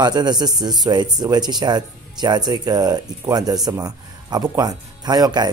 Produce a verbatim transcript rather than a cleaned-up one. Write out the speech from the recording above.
真的是食髓知味。接下来加这个一罐的什么啊？不管，他要改。